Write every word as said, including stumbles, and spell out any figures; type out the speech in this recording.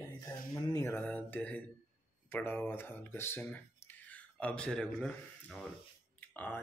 मन नहीं कर रहा था, जैसे पड़ा हुआ था हल्के से में, अब से रेगुलर। और आज।